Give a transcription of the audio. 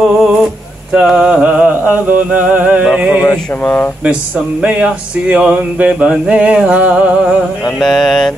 אתה אדוני. ברוך שמו. משמח ציון בבניה. אמן.